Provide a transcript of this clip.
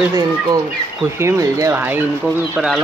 से इनको खुशी मिल जाए भाई, इनको भी ऊपर।